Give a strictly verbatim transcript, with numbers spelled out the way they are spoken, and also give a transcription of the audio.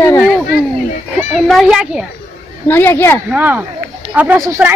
नरिया के। नरिया के? हाँ, अपना ससुराल।